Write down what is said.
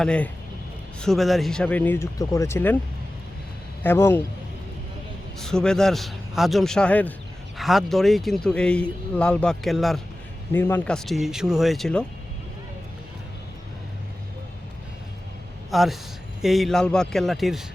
এখানে সুবেদার হিসাবে নিযুক্ত করেছিলেন এবং সুবেদার আজম শাহের হাত ধরেই কিন্তু এই লালবাগ কেল্লার নির্মাণ কাজটি শুরু হয়েছিল। আর এই লালবাগ কেল্লাটির